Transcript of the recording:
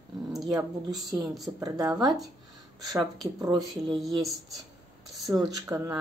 Я буду сеянцы продавать. В шапке профиля есть ссылочка на